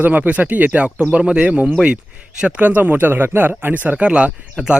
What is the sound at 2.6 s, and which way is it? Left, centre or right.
Speech, right.